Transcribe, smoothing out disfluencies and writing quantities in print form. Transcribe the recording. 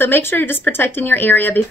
So make sure you're just protecting your area before.